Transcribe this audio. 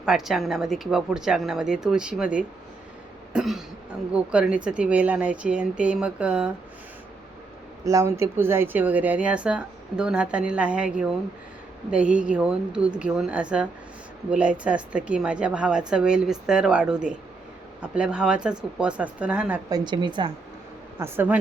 पाठच्या अंगणामध्ये किंवा पुढच्या अंगणामध्ये तुळशीमध्ये गोकर्णीचं ती वेल आणायची आणि ते मग लावून ते पुजायचे वगैरे. आणि असं दोन हाताने लाह्या घेऊन, दही घेऊन, दूध घेऊन असं बोलायचं असतं की माझ्या भावाचं वेल विस्तर वाढू दे. आपल्या भावाचाच उपवास असतो ना हा नागपंचमीचा, असं.